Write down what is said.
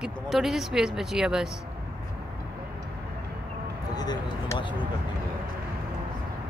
थोड़ी सी स्पेस बची है बस। नमाज शुरू करनी है।